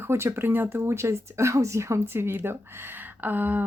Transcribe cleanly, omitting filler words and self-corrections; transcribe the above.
Хоче прийняти участь у зйомці відео.